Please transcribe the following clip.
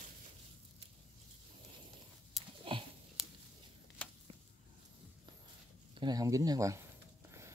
Cái này không dính nha các bạn.